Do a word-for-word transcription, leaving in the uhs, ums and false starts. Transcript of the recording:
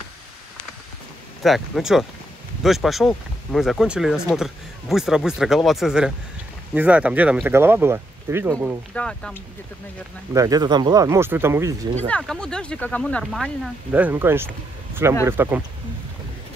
Так, ну чё, дождь пошел, мы закончили осмотр. Быстро-быстро, голова Цезаря. Не знаю, там где там эта голова была? Ты видела голову? Ну, Да, там где-то, наверное. Да, где-то там была. Может, вы там увидите, я не, знаю. Не знаю, кому дождик, а кому нормально. Да, ну конечно. В шлямбуре Да. в таком.